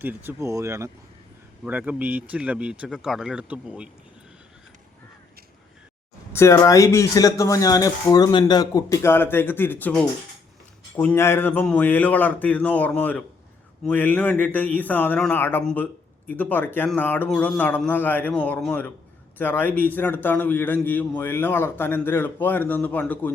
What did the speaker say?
തിരിച്ചു പോവുകയാണ്. ഇവിടെയൊക്കെ ബീച്ചില്ല, ബീച്ചൊക്കെ കടലെടുത്ത് പോയി. ചെറായി ബീച്ചിലെത്തുമ്പോൾ ഞാൻ എപ്പോഴും എന്റെ കുട്ടിക്കാലത്തേക്ക് തിരിച്ചു പോകും. കുഞ്ഞായിരുന്നപ്പം മുയൽ വളർത്തിയിരുന്ന ഓർമ്മ വരും. മുയലിന് വേണ്ടിയിട്ട് ഈ സാധനമാണ് അടമ്പ്. ഇത് പറിക്കാൻ നാട് മുഴുവൻ നടന്ന കാര്യം ഓർമ്മ വരും. ചെറായി ബീച്ചിനടുത്താണ് വീടെങ്കിൽ മുയലിനെ വളർത്താൻ എന്തൊരു എളുപ്പമായിരുന്നെന്ന് പണ്ട്.